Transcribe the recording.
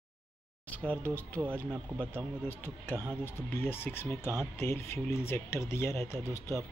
नमस्कार दोस्तों, आज मैं आपको बताऊंगा दोस्तों कहाँ दोस्तों BS6 में कहाँ तेल फ्यूल इंजेक्टर दिया रहता है दोस्तों। आप।